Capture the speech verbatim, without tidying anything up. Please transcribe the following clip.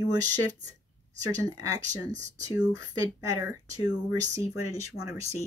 You will shift certain actions to fit better to receive what it is you want to receive.